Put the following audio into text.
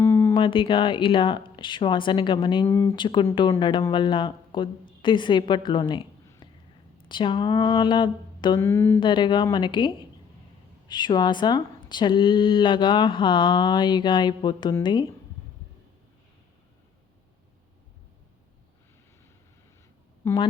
నెమ్మదిగా ఇలా శ్వాసను గమనించుకుంటూ ఉండడం వల్ల కొద్దిసేపట్లోనే చాలా తొందరగా మనకి శ్వాస చల్లగా హాయిగా అయిపోతుంది. మన.